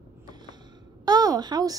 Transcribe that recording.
Oh, how